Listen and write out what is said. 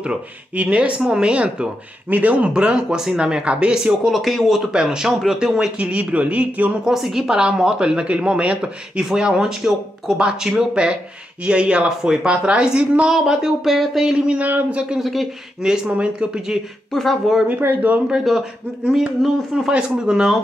E nesse momento, me deu um branco assim na minha cabeça e eu coloquei o outro pé no chão para eu ter um equilíbrio ali, que eu não consegui parar a moto ali naquele momento. E foi aonde que eu bati meu pé. E aí ela foi para trás e, não, bateu o pé, tá eliminado, não sei o que, não sei o que. Nesse momento que eu pedi, por favor, me perdoa, me perdoa, não faz comigo não.